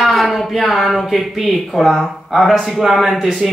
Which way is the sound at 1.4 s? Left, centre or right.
Centre.